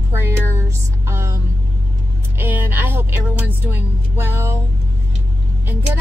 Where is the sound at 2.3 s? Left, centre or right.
Centre.